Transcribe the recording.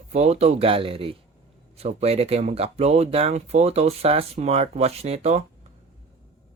Photo gallery. So, pwede kayong mag-upload ng photo sa smartwatch nito.